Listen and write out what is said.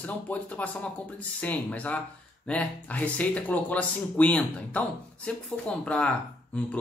Você não pode ultrapassar uma compra de 100, mas a Receita colocou lá 50. Então, sempre que for comprar um